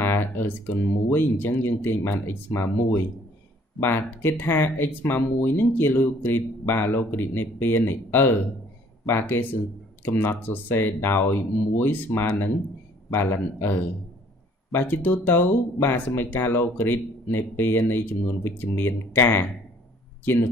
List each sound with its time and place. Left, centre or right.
0.0 s speech: left